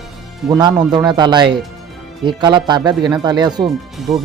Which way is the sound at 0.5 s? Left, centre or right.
Centre.